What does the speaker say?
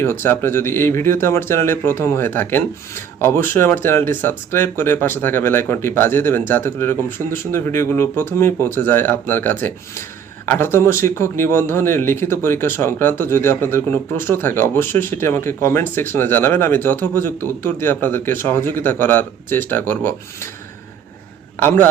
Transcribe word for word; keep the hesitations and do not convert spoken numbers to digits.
হচ্ছে, আপনি যদি এই ভিডিওতে আমার চ্যানেলে প্রথম হয়ে থাকেন, অবশ্যই আমার চ্যানেলটি সাবস্ক্রাইব করে পাশে থাকা বেল আইকনটি বাজিয়ে দেবেন, যাতে করে এরকম সুন্দর সুন্দর ভিডিওগুলো প্রথমেই পৌঁছে যায় আপনার কাছে। আঠারোতম শিক্ষক নিবন্ধনের লিখিত পরীক্ষা সংক্রান্ত যদি আপনাদের কোনো প্রশ্ন থাকে, অবশ্যই সেটি আমাকে কমেন্ট সেকশনে জানাবেন। আমি যথোপযুক্ত উত্তর দিয়ে আপনাদেরকে সহযোগিতা করার চেষ্টা করব। আমরা।